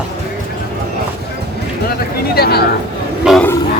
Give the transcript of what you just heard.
কিনি দেখা।